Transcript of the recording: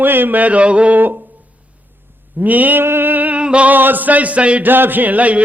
ဝေးမယ်တော်ကို မြင်သော စိုက်စိုက်ဓားဖြင့်လိုက်